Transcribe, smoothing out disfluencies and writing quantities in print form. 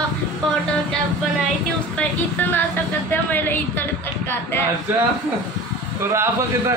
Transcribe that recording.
Photo cap बनाई थी, उस पर इतना सा करते हैं, मेरे इधर तक आते हैं। अच्छा, और आपका कितना?